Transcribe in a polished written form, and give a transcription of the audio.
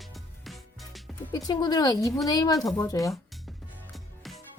삐삐 친구들은 2분의 1만 접어줘요.